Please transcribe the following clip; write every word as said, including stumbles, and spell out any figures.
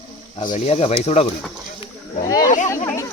ആ വെളിയൊക്കെ പൈസ കൂടെ കൊടുക്കും.